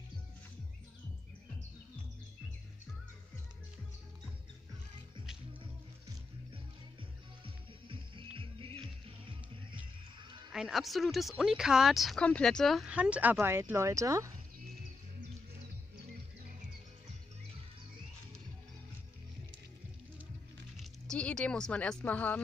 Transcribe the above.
Ein absolutes Unikat, komplette Handarbeit, Leute. Die Idee muss man erstmal haben.